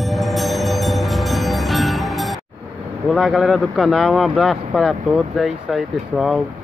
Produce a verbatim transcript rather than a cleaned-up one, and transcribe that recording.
Olá, galera do canal, um abraço para todos. É isso aí, pessoal.